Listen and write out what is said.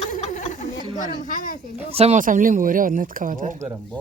સમોસામાં લીંબુ રેવા નથી ખાવાતા. બહુ ગરમ.